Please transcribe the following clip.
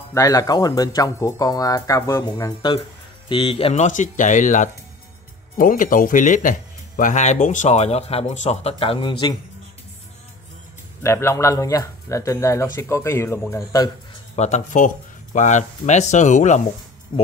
Đây là cấu hình bên trong của con Carver 1400. Thì em nó sẽ chạy là 4 cái tụ Philips này và 24 sò nha, 24 sò tất cả nguyên zin, đẹp long lanh luôn nha. Là trên đây nó sẽ có cái hiệu là 1400 và tăng phô, và máy sở hữu là một bộ.